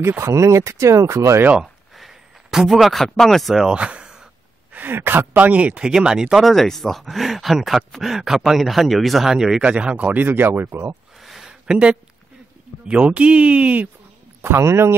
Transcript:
여기 광릉의 특징은 그거예요. 부부가 각방을 써요. 각방이 되게 많이 떨어져 있어. 한 각방이 한 여기서 한 여기까지 한 거리두기 하고 있고요. 근데 여기 광릉의